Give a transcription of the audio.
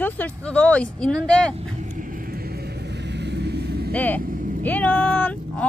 줬을 수도 있는데, 네, 얘는.